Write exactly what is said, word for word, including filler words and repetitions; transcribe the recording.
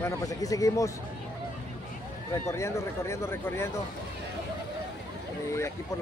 Bueno, pues aquí seguimos recorriendo, recorriendo, recorriendo. Eh, aquí por